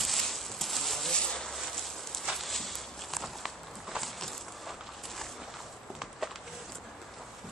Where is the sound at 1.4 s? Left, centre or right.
Centre.